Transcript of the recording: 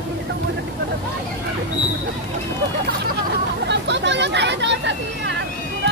Magpupulo tayo doon sa CR.